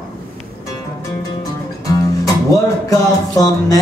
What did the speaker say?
Work off.